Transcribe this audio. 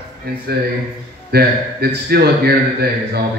And say that it's still at the end of the day is all.